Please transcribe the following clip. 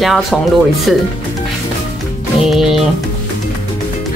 要重录一次。你。